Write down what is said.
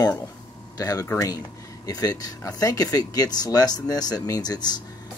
Normal to have a green. I think if it gets less than this, it means it's